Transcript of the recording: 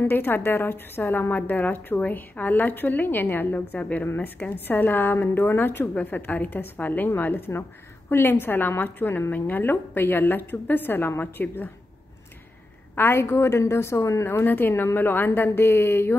እንዴት አደራችሁ? ሰላም አደራችሁ ወይ አላችሁልኝ? እኔ ያለው እግዚአብሔር ይመስገን ሰላም እንደሆናችሁ በፈጣሪ ተስፋ አለኝ ማለት ነው። ሁሌም ሰላማችሁን እመኛለሁ። በያላችሁበት ሰላማችሁ ይብዛ። አይ ጉድ! እንደው ሰውን እውነቴን ነው የምለው አንዳንዴ።